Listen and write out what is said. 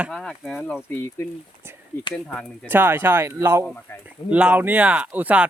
ถ้าหากนั้นเราตีขึ้นอีกเส้นทางหนึ่งจะ ใช่ใช่เรา อ้อมมาไกล เราเนี่ยอุตส่าห์